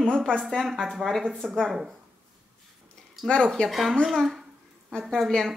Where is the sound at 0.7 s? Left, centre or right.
Centre.